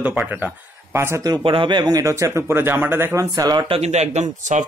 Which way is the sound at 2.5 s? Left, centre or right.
Right.